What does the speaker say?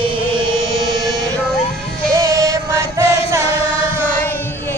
रोइए मत ना।